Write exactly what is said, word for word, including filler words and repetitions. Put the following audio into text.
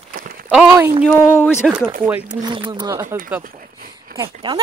Oh, I know. It's a good boy. A good boy. Okay, down there.